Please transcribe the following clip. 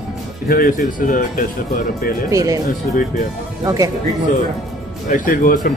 Here you see this is a tester for a pale ale. Pale ale. This is wheat beer. Okay. So actually it goes from